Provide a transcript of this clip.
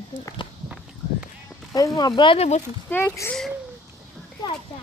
There's my brother with some sticks.